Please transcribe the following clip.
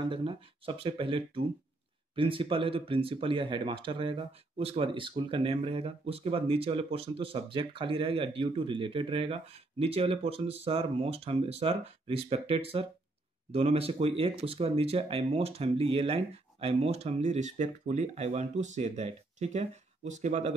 रखना, सबसे पहले टू प्रिंसिपल है तो प्रिंसिपल या हेडमास्टर रहेगा, उसके बाद स्कूल का नेम रहेगा, उसके बाद नीचे वाले पोर्शन तो सब्जेक्ट खाली रहेगा या due to related रहेगा, नीचे वाले portion sir most sir respected sir, दोनों में से कोई एक, उसके बाद नीचे I most humbly ये line, I most humbly respectfully I want to say that, ठीक है। उसके बाद अगर